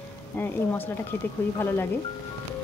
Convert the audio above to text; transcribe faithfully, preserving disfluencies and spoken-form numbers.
এই মশলাটা খেতে খুবই ভালো লাগে।